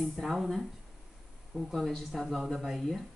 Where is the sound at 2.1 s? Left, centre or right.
Centre.